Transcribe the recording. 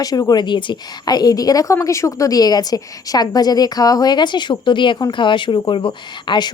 শুরু করে দিয়েছি। আর এইদিকে দেখো আমাকে শুক্তো দিয়ে গেছে, শাক ভাজা দিয়ে খাওয়া হয়ে গেছে, শুক্তো দিয়ে এখন খাওয়া শুরু করব। আর।